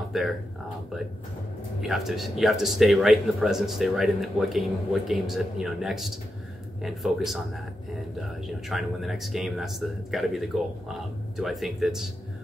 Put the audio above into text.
There, but you have to stay right in the present, stay right in what game's it, next, and focus on that. And trying to win the next game. That's got to be the goal. Do I think that's